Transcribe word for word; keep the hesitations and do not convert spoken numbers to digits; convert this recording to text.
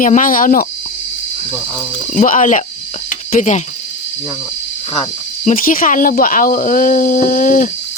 มียมากเอาเนาะ บ่เอา บ่เอาแล้วเป็นไง ยังละขาด มันขี้คร้านแล้วบ่เอาเออ